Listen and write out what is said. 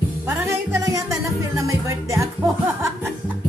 Parang ngayon ko lang yata na-feel na may birthday ako.